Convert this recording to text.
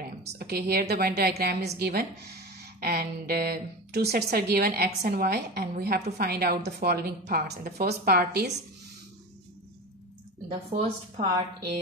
Okay, here the Venn diagram is given and two sets are given, X and Y, and we have to find out the following parts. And the first part is